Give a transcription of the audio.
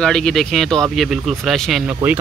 गाड़ी की देखें तो आप ये बिल्कुल फ्रेश हैं, इनमें कोई।